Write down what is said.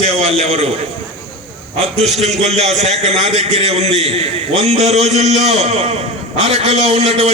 వాళ్ళు ఎవరు? అదృష్టం కొద్ది ఆ శాఖ నా దగ్గరే ఉంది. 100 రోజుల్లో అరకులో ఉన్నటువంటి